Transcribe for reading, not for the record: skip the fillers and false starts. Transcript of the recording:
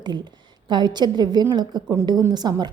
കാഴ്ചദ്രവ്യങ്ങളൊക്കെ കൊണ്ടുവന്ന്.